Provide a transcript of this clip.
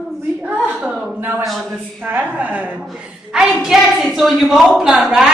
Oh, now I understand. I get it. So you've all planned, right?